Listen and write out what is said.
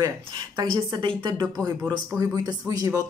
Takže se dejte do pohybu, rozpohybujte svůj život.